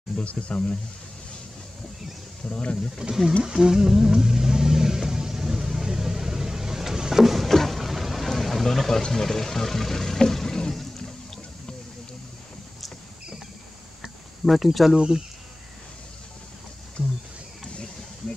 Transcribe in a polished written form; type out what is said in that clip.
उसके सामने है, थोड़ा और आगे। अब दोनों पास में बैठे साथ में। मैटिंग चालू हो गई।